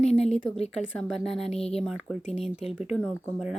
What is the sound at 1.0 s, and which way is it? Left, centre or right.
Speech, centre.